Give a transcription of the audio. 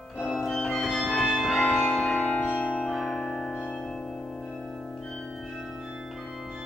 (no speech)